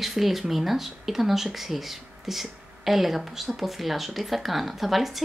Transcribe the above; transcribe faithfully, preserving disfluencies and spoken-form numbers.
Φίλης Μίνας ήταν ως εξής. Της έλεγα πώς θα ποθυλάσω, τι θα κάνω. Θα βάλεις.